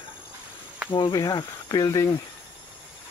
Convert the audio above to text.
All we have building.